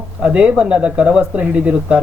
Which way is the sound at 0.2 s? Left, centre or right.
Centre.